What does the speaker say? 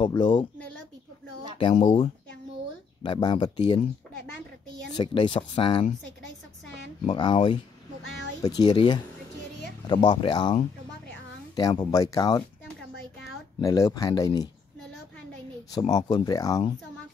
ភពលោក នៅលើពិភពលោក ទាំងមូល ទាំងមូល ដែលបានប្រទាន ដែលបានប្រទាន សេចក្តីសុខសាន្ត សេចក្តីសុខសាន្ត មកឲ្យ មកឲ្យ ប្រជារាស្ត្រ ប្រជារាស្ត្រ របស់ព្រះអង្គ របស់ព្រះអង្គ ទាំង8កោដ ទាំង8កោដ នៅលើផែនដីនេះ នៅលើផែនដីនេះ។ សូមអរគុណព្រះអង្គ សូមអរ។